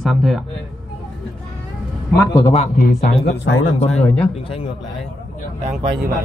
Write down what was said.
Săn thôi ạ. Mắt của các bạn thì sáng gấp 6 lần con người nhé. Đừng xoay ngược lại, đang quay như vậy.